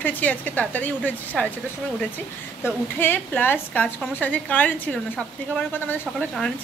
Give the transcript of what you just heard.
উঠেছি আজকে তাড়াতাড়ি উঠেছি, 6:30টার সময় উঠেছি। তো উঠে প্লাস কাজকর্ম সাথে কারেন্ট ছিল না, সব থেকে বড় কথা আমাদের সকালে কারেন্ট।